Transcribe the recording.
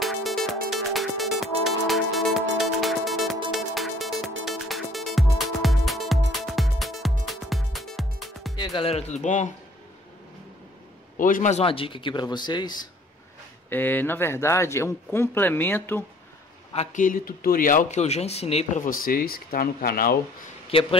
E aí galera, tudo bom? Hoje mais uma dica aqui para vocês. Na verdade é um complemento àquele tutorial que eu já ensinei para vocês, que está no canal, que é para